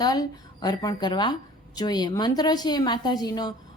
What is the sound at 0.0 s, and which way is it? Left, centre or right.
A woman's voice, centre.